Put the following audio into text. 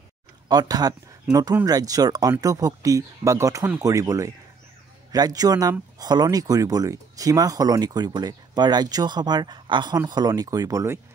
অৰ্থাৎ নতুন ৰাজ্যৰ অন্তৰ্ভুক্তি বা গঠন কৰিবলৈ, ৰাজ্যৰ নাম সলনি কৰিবলৈ, সীমা সলনি কৰিবলৈ বা ৰাজ্যসভাৰ আসন সলনি কৰিবলৈ।